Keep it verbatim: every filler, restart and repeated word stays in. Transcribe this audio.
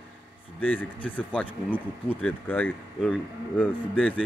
Sudeze, ce să faci cu un lucru putred care îl, îl sudeze?